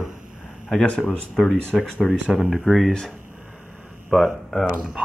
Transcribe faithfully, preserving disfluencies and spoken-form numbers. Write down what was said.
I guess it was thirty-six, thirty-seven degrees, but um, the